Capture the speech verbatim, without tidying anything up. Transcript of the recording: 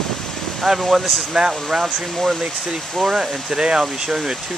Hi everyone, this is Matt with Roundtree Moore in Lake City, Florida, and today I'll be showing you a two